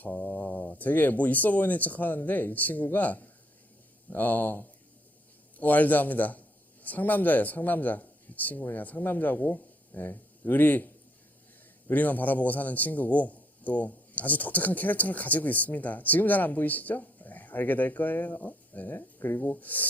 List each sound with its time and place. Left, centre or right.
0.3 s a man's voice: left
11.9 s a man's voice: left
18.9 s speech: left
19.4 s a man's voice: left